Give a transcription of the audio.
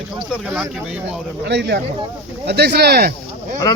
ಕೌನ್ಸಿಲರ್ಗೆಲ್ಲ ಹಾಕಿ ನೀವು ಅವರೆಲ್ಲ. ಅಧ್ಯಕ್ಷರೇ.